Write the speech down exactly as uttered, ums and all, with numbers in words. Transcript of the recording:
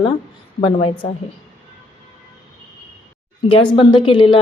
बनवायचा आहे. गॅस बंद केलेला.